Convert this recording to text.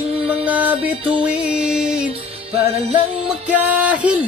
Mga bituin para lang makahil.